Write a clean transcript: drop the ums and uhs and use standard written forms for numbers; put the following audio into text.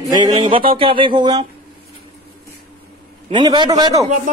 देख लेंगे, बताओ क्या देखोगे आप? नहीं नहीं, बैठो बैठो।